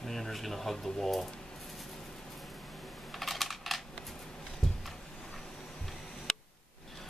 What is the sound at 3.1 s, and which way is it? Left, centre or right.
Computer keyboard, centre.